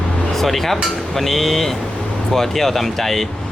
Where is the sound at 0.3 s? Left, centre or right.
Centre.